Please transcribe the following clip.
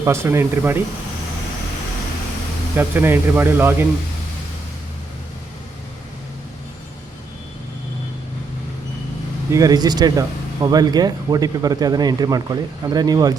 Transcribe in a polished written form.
ಪಾಸ್ವರ್ಡ್ನ entry ಮಾಡಿ, ಕ್ಯಾಪ್ಚನ entry ಮಾಡಿ, login. ಈಗ ರಿಜಿಸ್ಟರ್ಡ್ ಮೊಬೈಲ್ಗೆ OTP ಬರುತ್ತೆ, ಅದನ್ನು ಎಂಟ್ರಿ ಮಾಡ್ಕೊಳ್ಳಿ. ಅಂದರೆ ನೀವು ಅರ್ಜಿ.